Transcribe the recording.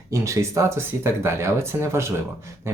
Інший статус і так далі, але це не важливо.